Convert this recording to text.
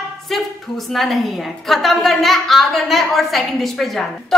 सिर्फ ठूसना नहीं है, खत्म करना है, आ करना है और सेकंड डिश पे जाना है। तो।